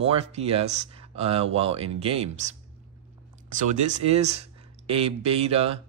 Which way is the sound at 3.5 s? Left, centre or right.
Centre.